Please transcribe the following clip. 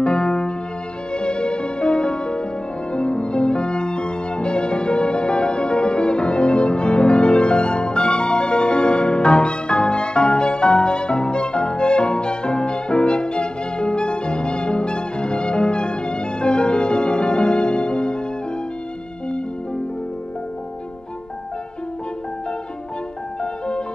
(no speech)